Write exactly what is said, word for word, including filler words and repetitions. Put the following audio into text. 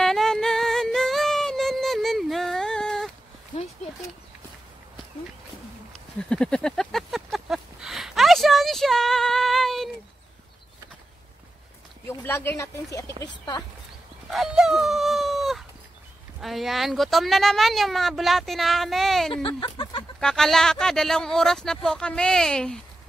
Na na na na na na na. Nice, Ate. Ay, sunshine! Yung vlogger natin si Ate Krista. Hello! Ayan, gutom na naman yung mga bulati namin. Kakalaka, dalawang oras na po kami.